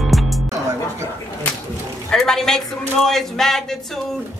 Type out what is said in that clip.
Everybody make some noise, Magnitude.